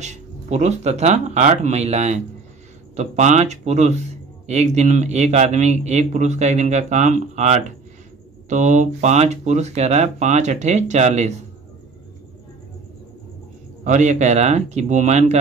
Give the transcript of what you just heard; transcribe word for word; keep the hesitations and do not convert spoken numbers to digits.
पुरुष तथा आठ महिलाएं। तो पांच पुरुष एक दिन में, एक आदमी, एक पुरुष का एक दिन का काम आठ, तो पांच पुरुष कह रहा है पाँच अठे चालीस। और ये कह रहा है कि वुमेन का।